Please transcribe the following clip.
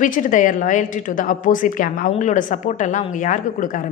Switched their loyalty to the opposite camp. அவங்களோட சப்போர்ட்டெல்லாம் அவங்க யாருக்கு கொடுக்க.